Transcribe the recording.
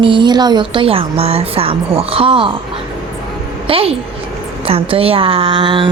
นี้เรายกตัวอย่างมา 3 หัวข้อ เอ้ย 3 ตัวอย่าง